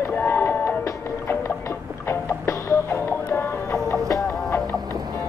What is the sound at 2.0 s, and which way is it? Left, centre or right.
Music, left.